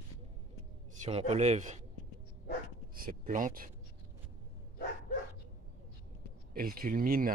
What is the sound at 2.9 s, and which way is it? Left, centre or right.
Speech, right.